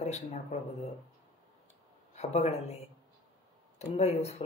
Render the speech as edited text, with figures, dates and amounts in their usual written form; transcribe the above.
Decoration ಮಾಡ್ಕೊಳ್ಬೋದು ಹಬ್ಬಗಳಲ್ಲಿ, ತುಂಬ ಯೂಸ್ಫುಲ್.